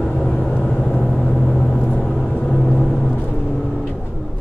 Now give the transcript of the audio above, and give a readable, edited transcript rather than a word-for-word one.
(no speech)